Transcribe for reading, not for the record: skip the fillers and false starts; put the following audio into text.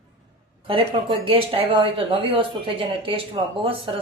ઘરે પણ કોઈ ગેસ્ટ આવ્યા હોય તો નવી વસ્તુ થઈ જાય અને ટેસ્ટમાં બહુ જ સરસ.